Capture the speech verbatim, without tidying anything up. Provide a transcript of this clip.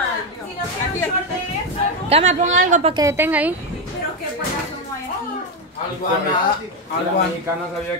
Cama, pon algo para que detenga ahí. Pero qué payaso no hay aquí. Algo a nada. Algo a mexicana sabía.